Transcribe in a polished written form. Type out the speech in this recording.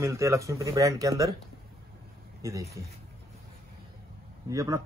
मिलते हैं लक्ष्मीपति ब्रांड के अंदर। ये देखिए, ये अपना।